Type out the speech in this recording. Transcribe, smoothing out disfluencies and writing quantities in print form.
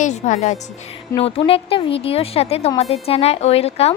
বেশ ভালো আছি। নতুন একটা ভিডিওর সাথে তোমাদের জানাই welcome.